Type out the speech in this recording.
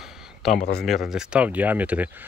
Там размеры листа в диаметре.